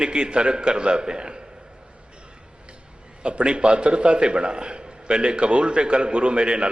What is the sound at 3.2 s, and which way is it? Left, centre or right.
A man's voice, right.